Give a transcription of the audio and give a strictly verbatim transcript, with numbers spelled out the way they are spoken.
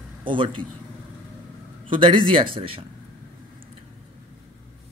over t. So that is the acceleration.